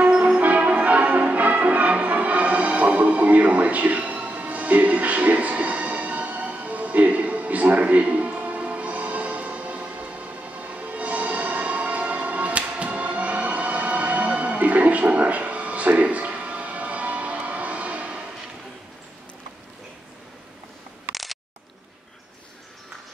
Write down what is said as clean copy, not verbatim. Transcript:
Он был кумиром мальчишек, и этих шведских, и этих из Норвегии. И, конечно, наших, советских.